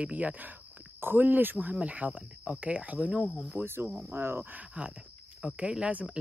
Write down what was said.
بيبيات كلش مهم الحضن، okay، احضنوهم، بوسوهم، هذا okay لازم.